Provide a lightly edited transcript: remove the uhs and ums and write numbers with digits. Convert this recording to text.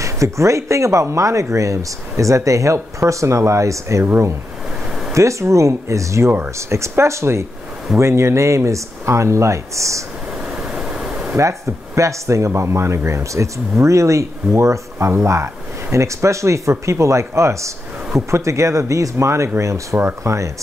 The great thing about monograms is that they help personalize a room. This room is yours, especially when your name is on lights. That's the best thing about monograms. It's really worth a lot. And especially for people like us who put together these monograms for our clients.